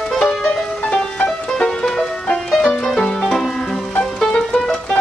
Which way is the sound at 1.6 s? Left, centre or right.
Centre.